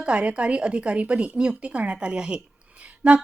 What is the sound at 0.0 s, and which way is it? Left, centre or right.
Speech, right.